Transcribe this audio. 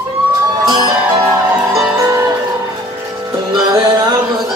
Now that I